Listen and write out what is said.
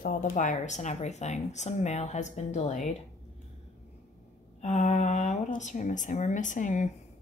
All the virus and everything. Some mail has been delayed. What else are we missing? We're missing.